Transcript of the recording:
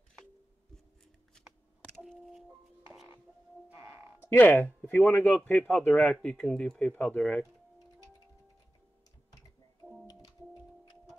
Yeah, if you want to go PayPal Direct, you can do PayPal Direct.